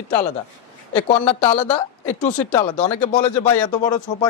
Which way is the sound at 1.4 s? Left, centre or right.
Centre.